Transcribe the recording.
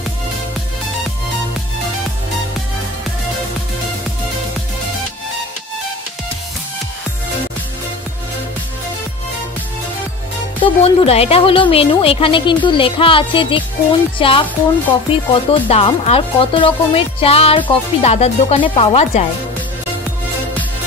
তো বন্ধুরা, এটা হলো মেনু। এখানে কিন্তু লেখা আছে যে কোন চা কোন কফির কত দাম আর কত রকমের চা আর কফি দাদার দোকানে পাওয়া যায়।